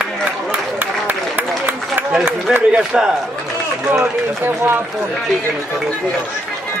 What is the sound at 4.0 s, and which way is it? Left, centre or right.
Run, right.